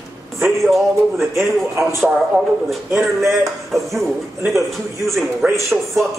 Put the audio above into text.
Video all over the internet of you, nigga, of you using racial fucking.